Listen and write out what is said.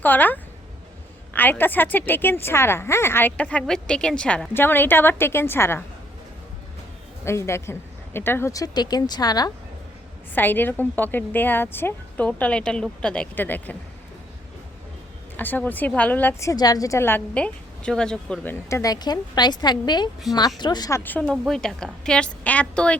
করা, আরেকটা ছাড়ছে টেকেন ছাড়া। হ্যাঁ, আরেকটা থাকবে টেকেন ছাড়া। যেমন এটা আবার টেকেন ছাড়া, এই দেখেন, এটা হচ্ছে টেকেন ছাড়া, সাইডে এরকম পকেট দেয়া আছে। টোটাল এটা লুকটা এটা দেখেন। আশা করছি ভালো লাগছে। যার যেটা লাগবে যোগাযোগ করবেন। এটা দেখেন, প্রাইস থাকবে মাত্র 790 টাকা। ফিয়ার্স, এত।